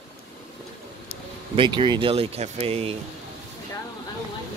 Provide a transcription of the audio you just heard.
Bakery, deli, cafe.